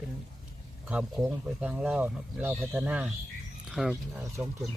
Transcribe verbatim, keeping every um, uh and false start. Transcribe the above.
เป็น ขามโค้งไปฟังเล่าเล่าวพัฒนา ครับ ลาวสองทุ่ม.